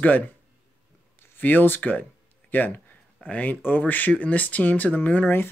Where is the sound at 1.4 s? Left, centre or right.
Left.